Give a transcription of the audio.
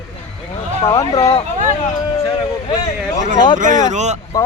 Pavan bro. ಇವರು.